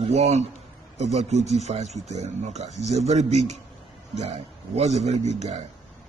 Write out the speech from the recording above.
Won over 20 fights with a knockout. He's a very big guy. He was a very big guy.